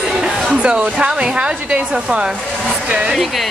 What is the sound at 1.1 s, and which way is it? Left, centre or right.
A woman's voice, centre.